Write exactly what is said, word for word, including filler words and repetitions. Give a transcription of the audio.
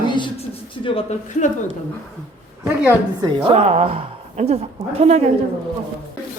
이 스튜디오 갔다가 큰일 날 뻔했다. 여기 앉으세요. 자, 앉아서 편하게 앉아서.